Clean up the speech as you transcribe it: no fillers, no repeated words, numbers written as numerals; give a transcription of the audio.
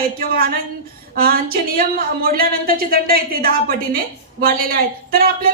आहेत किंवा वाहनांचे नियम मोडल्यानंतरचे दंड आहेत ते 10 पटीने वाढलेले आहेत. तर आपल्याला.